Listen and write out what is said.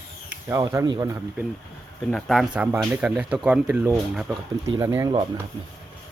เดี๋ยวเอาทางนี้ก่อนนะครับนี่เป็นหน้าต่างสามบานด้วยกันเด้อแต่ก่อนเป็นโลงนะครับแล้วก็เป็นตีระแนงรอบนะครับนี่